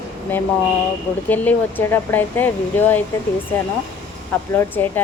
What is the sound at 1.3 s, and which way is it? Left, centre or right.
A woman's voice, centre.